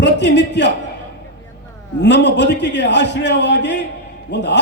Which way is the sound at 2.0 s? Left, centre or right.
Left.